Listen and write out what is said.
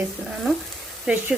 చేస్తున్నాను. ఫ్రెష్.